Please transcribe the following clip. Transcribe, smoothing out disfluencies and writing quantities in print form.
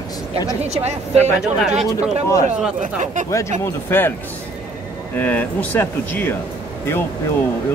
E agora a gente vai à feira Trabalhou na Rede Globo, comprar morango. Total. O Edmundo Félix, um certo dia, eu